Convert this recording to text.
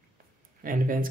And friends,